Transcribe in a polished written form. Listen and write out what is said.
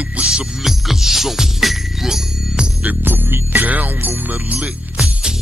With some niggas on the run. They put me down on the lick.